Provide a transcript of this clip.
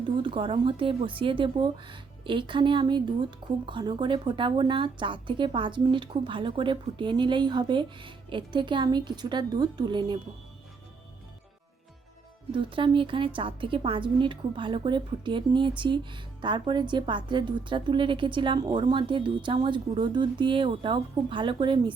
দুধ গরম হতে বসিয়ে দেব। এইখানে আমি দুধ খুব ঘন করে ফোটাবো না, 4 থেকে 5 মিনিট খুব ভালো করে ফুটিয়ে নিলেই হবে। এর থেকে আমি কিছুটা দুধ তুলে নেব। দুধটা আমি এখানে 4 থেকে 5 মিনিট খুব ভালো করে ফুটিয়ে নিয়েছি। তারপরে যে পাত্রে দুধটা তুলে রেখেছিলাম ওর মধ্যে 2 চামচ গুঁড়ো দুধ দিয়ে ওটাও খুব ভালো করে মিশিয়ে।